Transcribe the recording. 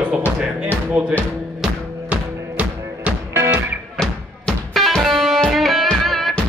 Stå på scen. 1, 2, 3.